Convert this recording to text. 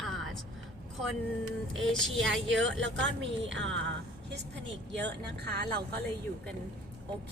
คนเอเชียเยอะแล้วก็มี ฮิสแปนิกเยอะนะคะ เราก็เลยอยู่กันโอเค